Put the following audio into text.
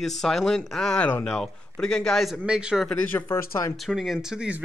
Is silent? I don't know. But again, guys, make sure if it is your first time tuning in to these